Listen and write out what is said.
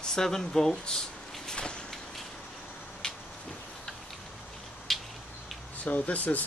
7 volts. So this is